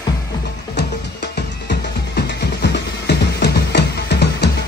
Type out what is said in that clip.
(no speech)